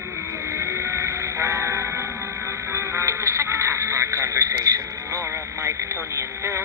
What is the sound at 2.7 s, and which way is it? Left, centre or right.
Radio, right.